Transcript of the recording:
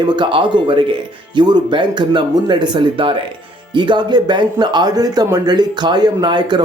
ನೇಮಕ ಆಗುವವರೆಗೆ ಇವರು ಬ್ಯಾಂಕ್ ಅನ್ನ ಮುನ್ನಡೆಸಲಿದ್ದಾರೆ. ಈಗಾಗಲೇ ಬ್ಯಾಂಕ್ನ ಆಡಳಿತ ಮಂಡಳಿ ಖಾಯಂ ನಾಯಕರ.